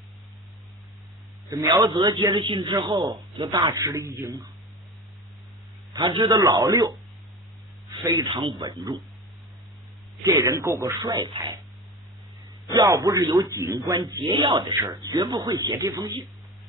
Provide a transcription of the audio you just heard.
这苗泽接了信之后，就大吃了一惊啊！他知道老六非常稳重，这人够个帅才，要不是有警官劫要的事儿，绝不会写这封信。